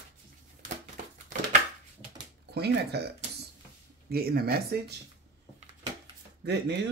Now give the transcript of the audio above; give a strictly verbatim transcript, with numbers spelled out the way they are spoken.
Queen of Cups. Getting a message. Good news.